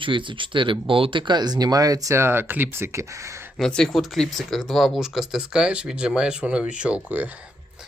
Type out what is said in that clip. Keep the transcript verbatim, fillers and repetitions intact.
Чотири болтика, знімаються кліпсики. На цих от кліпсиках два вушка стискаєш, віджимаєш, воно відщолкує.